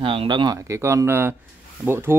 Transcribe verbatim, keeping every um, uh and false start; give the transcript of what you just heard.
Hàng đang hỏi cái con uh, bộ thu.